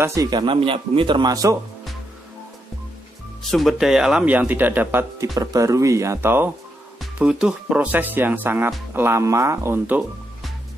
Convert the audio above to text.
Karena minyak bumi termasuk sumber daya alam yang tidak dapat diperbarui atau butuh proses yang sangat lama untuk